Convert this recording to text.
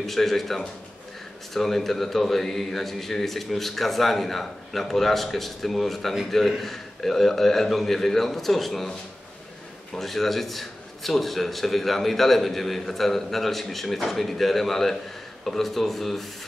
Przejrzeć tam strony internetowe i na dzień dzisiejszy jesteśmy już skazani na porażkę. Wszyscy mówią, że tam nigdy Elbląg nie wygrał. No cóż, no, może się zdarzyć cud, że wygramy i dalej będziemy, nadal się liczymy, jesteśmy liderem, ale po prostu w